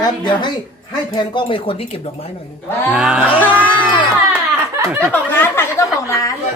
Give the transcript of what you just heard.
ครับเดี๋ยวให้แพนกล้องไปคนที่เก็บดอกไม้หน่อยนึง เจ้าของร้านค่ะเจ้าของร้าน